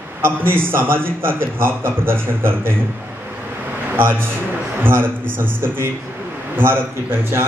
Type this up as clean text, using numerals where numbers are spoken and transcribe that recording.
अपनी सामाजिकता के भाव का प्रदर्शन करते हैं। आज भारत की संस्कृति, भारत की पहचान।